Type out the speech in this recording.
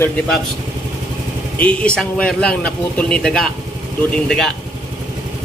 Ni Pops. Iisang wire lang naputol ni Daga, Duding Daga.